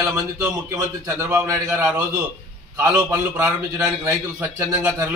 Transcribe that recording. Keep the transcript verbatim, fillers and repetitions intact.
మందితో ముఖ్యమంత్రి చంద్రబాబు నాయుడు గారు ఆ రోజు కాలువ పనులు ప్రారంభించడానికి రైతులు స్వచ్ఛందంగా తరలి.